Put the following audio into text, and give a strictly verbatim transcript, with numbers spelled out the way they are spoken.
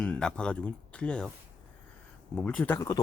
라파 가죽은 틀려요. 뭐 물티슈 닦을 것도.